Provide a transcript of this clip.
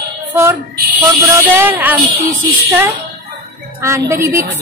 Four brother and three sister, and very big.